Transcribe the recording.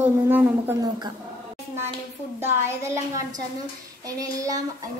തോന്നുന്ന നമുക്ക് നോക്കാം. ഞാൻ ഫുഡ് ആയതെല്ലാം കാണിച്ചു തന്നു. അതിനെല്ലാം.